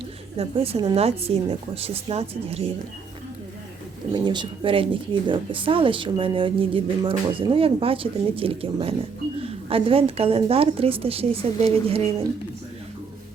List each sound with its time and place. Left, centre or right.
0.3 s speech: right
4.1 s speech: centre